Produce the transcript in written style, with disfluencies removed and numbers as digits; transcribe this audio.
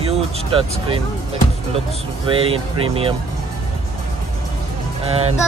Huge touchscreen, it looks very premium. And